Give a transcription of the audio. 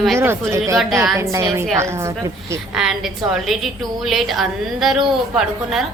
ఫుల్గా డాన్స్ చేసి ట్రిప్కి. And it's already too late, అందరూ పడుకున్నారు.